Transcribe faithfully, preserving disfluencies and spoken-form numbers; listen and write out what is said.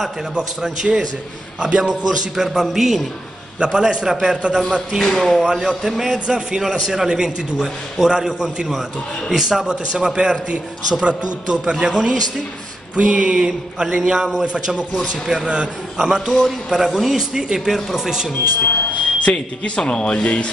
La boxe francese, abbiamo corsi per bambini. La palestra è aperta dal mattino alle otto e mezza fino alla sera alle ventidue, orario continuato. Il sabato siamo aperti soprattutto per gli agonisti. Qui alleniamo e facciamo corsi per amatori, per agonisti e per professionisti. Senti, chi sono gli